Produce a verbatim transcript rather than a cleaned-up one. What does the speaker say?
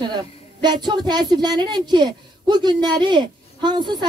Və çox təəssüflənirəm ki, bu günləri hansısa